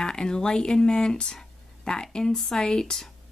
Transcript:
That enlightenment, that insight.